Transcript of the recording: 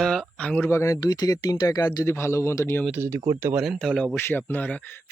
আঙুর বাগানে 2 থেকে 3টা কাজ যদি ভালো মতো নিয়মিত যদি করতে পারেন, তাহলে অবশ্যই আপনারা।